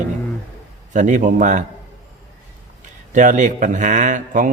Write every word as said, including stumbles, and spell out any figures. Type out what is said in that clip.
สันนี้ผมว่า แต่เลขปัญหาของ